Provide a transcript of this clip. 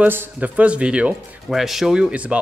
The first video where I show you is about